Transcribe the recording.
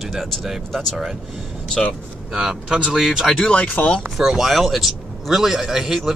Do that today, but that's all right. So, tons of leaves. I do like fall for a while. It's really, I hate living.